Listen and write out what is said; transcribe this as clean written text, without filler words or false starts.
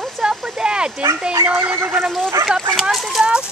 What's up with that? Didn't they know they were going to move a couple months ago?